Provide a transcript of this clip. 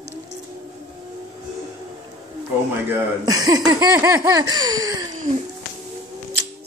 Oh my god.